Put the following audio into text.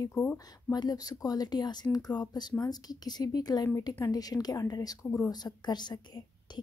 गो मतलब सह क्वालिटी आसन क्रॉपस मज कि किसी भी क्लाइमेटिक कंडीशन के अंडर इसको ग्रो कर सके। ठीक।